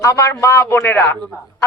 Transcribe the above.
আমার মা বোনেরা।